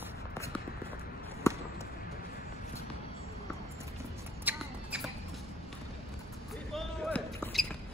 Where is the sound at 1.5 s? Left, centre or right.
Centre.